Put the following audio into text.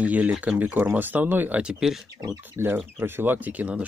Ели комбикорм основной, а теперь вот для профилактики надо,